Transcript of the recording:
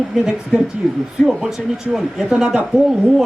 Медэкспертизу. Все, больше ничего. Это надо полгода.